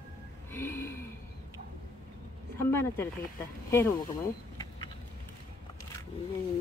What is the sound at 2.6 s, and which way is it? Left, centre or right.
Speech, centre.